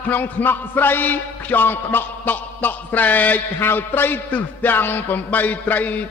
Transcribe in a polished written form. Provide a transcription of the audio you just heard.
ក្នុងថ្នាក់ស្រីខ្យងក្តក់តក់តក់ស្រែកហៅត្រីទិសទាំង8ត្រី។